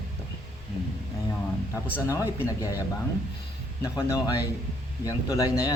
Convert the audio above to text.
Ayun. Tapos ano, ipinagyayabang na kuno ay yung tulay na yan.